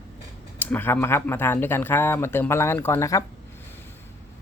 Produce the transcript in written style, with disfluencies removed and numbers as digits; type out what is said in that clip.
มาครับมาครับมาทานด้วยกันครับ มาเติมพลังกันก่อนนะครับ